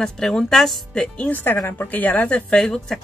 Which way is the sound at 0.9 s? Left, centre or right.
Centre.